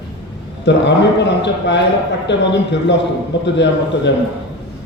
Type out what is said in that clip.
तर आम्ही पण आमच्या पायाला पट्ट्या बांधून फिरलो असतो, मत द्या, मत द्या म्हणून.